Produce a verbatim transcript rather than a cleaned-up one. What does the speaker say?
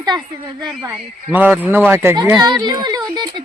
असते तो दरबारी. मला वाटलं नवं आहे काय की. त्याच्यावर लिहू लिहू देते.